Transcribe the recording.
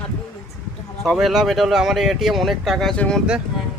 সব এলাম। এটা হলো আমার এটিএম, অনেক টাকা আছে এর মধ্যে।